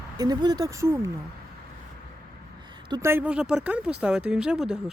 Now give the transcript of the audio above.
І не буде так шумно. Тут навіть можна паркан поставити, він вже буде глушити.